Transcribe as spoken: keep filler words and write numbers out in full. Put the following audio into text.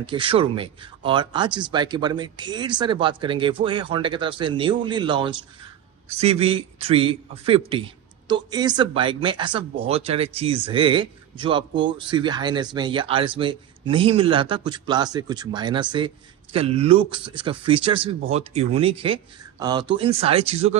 के शोरूम में। और आज इस बाइक के बारे में ढेर सारे बात करेंगे, वो है होंडा की तरफ से newly launched C V three fifty. तो इस बाइक में ऐसा बहुत सारे चीज़ है जो आपको सी we highness में या आर एस में नहीं मिल रहा था, कुछ प्लस है कुछ माइनस है। इसका लुक्स, इसका फीचर्स भी बहुत यूनिक है। तो इन सारी चीज़ों का।